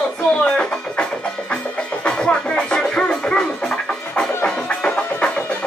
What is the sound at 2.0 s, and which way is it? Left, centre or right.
Music, centre.